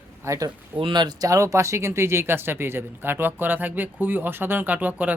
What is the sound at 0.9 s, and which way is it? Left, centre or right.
Speech, right.